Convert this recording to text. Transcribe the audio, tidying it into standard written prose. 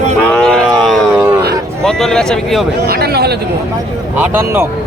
কত হলে বেচা বিক্রি হবে? 58 হলে দিব। 58।